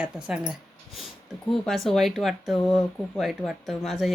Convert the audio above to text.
आता सांगा. तर खूप असं वाईट वाटतं हो, खूप वाईट वाटतं माझं.